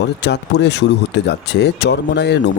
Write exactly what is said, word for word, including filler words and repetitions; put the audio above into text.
চাঁদপুরে শুরু হতে যাচ্ছে চরমোনাইয়ের নমুনা।